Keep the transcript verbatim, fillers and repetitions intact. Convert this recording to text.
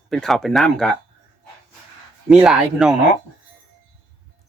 เป็นข้าวเป็นน้ำกะ มีหลายพี่น้องเนาะ